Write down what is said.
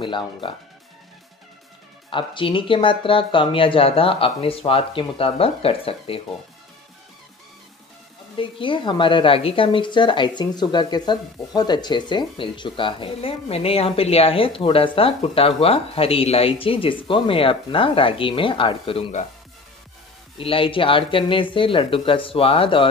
मिलाऊंगा। आप चीनी की मात्रा कम या ज़्यादा अपने स्वाद के मुताबिक कर सकते हो। अब देखिए हमारा रागी का mixture icing sugar के साथ बहुत अच्छे से मिल चुका है। पहले मैंने यहाँ पे लिया है थोड़ा सा कुटा हुआ हरी इलायची, जिसको मैं अपना रागी में ऐड करूँगा। इलायची ऐड करने से लड्डू का स्वाद और